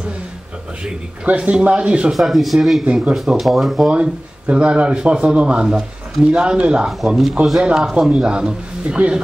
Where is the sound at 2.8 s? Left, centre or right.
Centre.